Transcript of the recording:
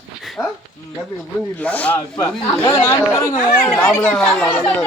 ஆ? கத்துக்க புரிஞ்சுக்கல? நாம தான்.